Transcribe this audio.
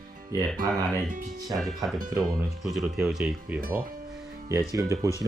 예, 방 안에 빛이 아주 가득 들어오는 구조로 되어져 있고요. 예, 지금 이제 보시는.